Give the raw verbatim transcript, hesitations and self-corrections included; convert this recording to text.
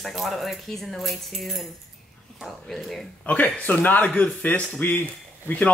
Like a lot of other keys in the way too, and it felt really weird. Okay, so not a good fist. We, we can all.